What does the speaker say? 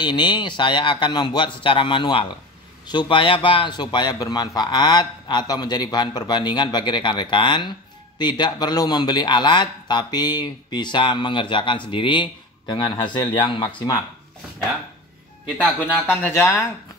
Ini saya akan membuat secara manual. Supaya apa? Supaya bermanfaat atau menjadi bahan perbandingan bagi rekan-rekan. Tidak perlu membeli alat, tapi bisa mengerjakan sendiri dengan hasil yang maksimal. Ya. Kita gunakan saja.